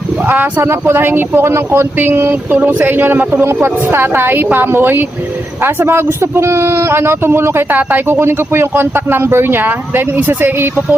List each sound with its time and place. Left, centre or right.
0.3 s speech: right
2.3 s speech: right
3.4 s speech: right